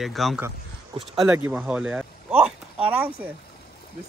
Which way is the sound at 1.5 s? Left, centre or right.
Centre.